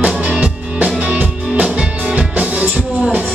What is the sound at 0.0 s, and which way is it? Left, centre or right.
Music, right.